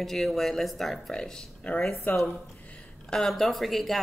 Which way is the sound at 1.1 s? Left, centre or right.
Centre.